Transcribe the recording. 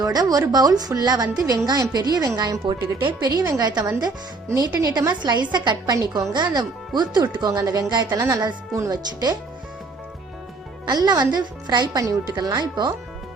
ஒரு பவுல் ஃபுல்லாக வந்து வெங்காயம், பெரிய வெங்காயம் போட்டுக்கிட்டு பெரிய வெங்காயத்தை வந்து நீட்ட நீட்டமாக ஸ்லைஸாக கட் பண்ணிக்கோங்க. அந்த உறுத்து விட்டுக்கோங்க. அந்த வெங்காயத்தெல்லாம் நல்லா ஸ்பூன் வச்சுட்டு நல்லா வந்து ஃப்ரை பண்ணி விட்டுக்கலாம். இப்போது.